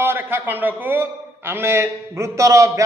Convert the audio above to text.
ରେଖାଖଣ୍ଡକୁ ଆମେ ବୃତ୍ତର।